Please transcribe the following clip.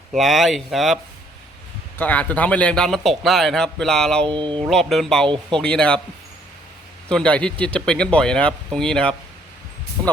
ลายนะครับ ก็อาจจะทำให้แรงดันมันตกได้นะครับ เวลาเรารอบเดินเบาพวกนี้นะครับ ส่วนใหญ่ที่จะเป็นกันบ่อยนะครับ ตรงนี้นะครับ